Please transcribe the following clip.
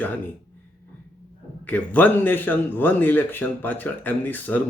શાહની કે one nation one election પાછળ એમની.